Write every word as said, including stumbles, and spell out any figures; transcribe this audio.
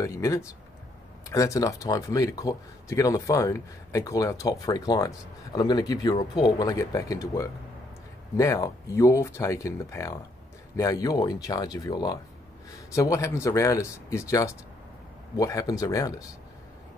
thirty minutes. And that's enough time for me to call, to get on the phone and call our top three clients. And I'm gonna give you a report when I get back into work. Now you've taken the power. Now you're in charge of your life. So what happens around us is just what happens around us.